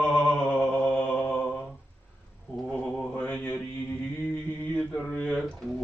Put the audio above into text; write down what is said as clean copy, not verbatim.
Огонь.